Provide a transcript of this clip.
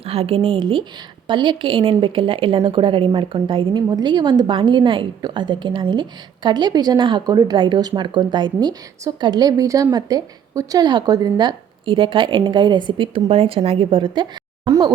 ಹಾಗೆಯೇ ಇಲ್ಲಿ ಪಲ್ಯಕ್ಕೆ ಏನೇನು ಬೇಕೆಲ್ಲ ಎಲ್ಲನೂ ಕೂಡ ರೆಡಿ ಮಾಡ್ಕೊತಾ ಇದ್ದೀನಿ. ಮೊದಲಿಗೆ ಒಂದು ಬಾಣಲಿನ ಇಟ್ಟು ಅದಕ್ಕೆ ನಾನಿಲ್ಲಿ ಕಡಲೆ ಬೀಜನ ಹಾಕ್ಕೊಂಡು ಡ್ರೈ ರೋಸ್ಟ್ ಮಾಡ್ಕೊತಾ ಇದ್ದೀನಿ. ಸೊ ಕಡಲೆ ಬೀಜ ಮತ್ತು ಹುಚ್ಚೆಳ್ಳು ಹಾಕೋದ್ರಿಂದ ಹೀರೆಕಾಯಿ ಎಣ್ಣೆಗಾಯಿ ರೆಸಿಪಿ ತುಂಬಾ ಚೆನ್ನಾಗಿ ಬರುತ್ತೆ. ನಮ್ಮ.